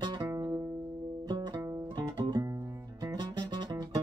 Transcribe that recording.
(no speech)